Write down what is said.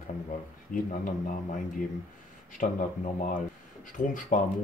Kann aber jeden anderen Namen eingeben. Standard, normal, Stromsparmodus.